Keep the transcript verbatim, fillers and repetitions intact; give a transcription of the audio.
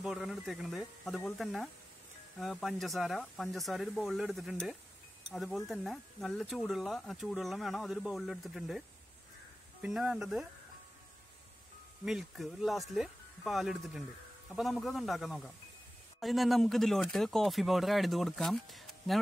പൗഡറാണ് എടുത്തേക്കുന്നത്. അതുപോലെ തന്നെ പഞ്ചസാര പഞ്ചസാര ഒരു ബൗളിൽ എടുത്തിട്ടുണ്ട്. അതുപോലെ തന്നെ നല്ല ചൂടുള്ള ചൂടുവെള്ളം വേണം, അതൊരു ബൗളിൽ എടുത്തിട്ടുണ്ട്. പിന്നെ വേണ്ടത് മിൽക്ക്, ഒരു ഗ്ലാസ്സിൽ പാലെടുത്തിട്ടുണ്ട്. അപ്പോൾ നമുക്കത് ഉണ്ടാക്കാൻ നോക്കാം. ആദ്യം തന്നെ നമുക്ക് ഇതിലോട്ട് coffee powder add ചെയ്ത് കൊടുക്കാം. ഞാൻ.